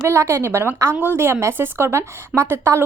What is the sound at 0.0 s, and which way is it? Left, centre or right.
A woman's voice, right.